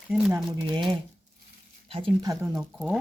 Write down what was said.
비름나물 위에 다진 파도 넣고.